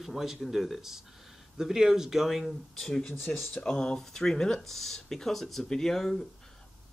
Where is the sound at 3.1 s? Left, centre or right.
Left.